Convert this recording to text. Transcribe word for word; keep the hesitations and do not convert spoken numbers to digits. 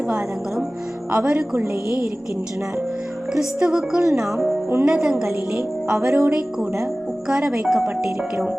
ஆசீர்வாதங்களும் அவருக்குள்ளேயே இருக்கின்றன. கிறிஸ்துவுக்குள் நாம் உன்னதங்களிலே அவரோடே கூட உட்கார வைக்கப்பட்டிருக்கிறோம்.